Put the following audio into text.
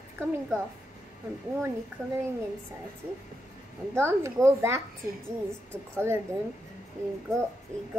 Coming off. I'm only coloring inside, see? And don't go back to these to color them. You go.